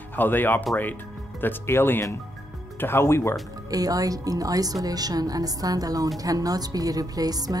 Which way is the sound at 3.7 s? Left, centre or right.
Right.